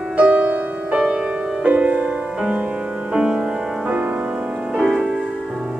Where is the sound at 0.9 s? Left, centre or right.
Centre.